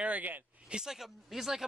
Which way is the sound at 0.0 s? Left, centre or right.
Right.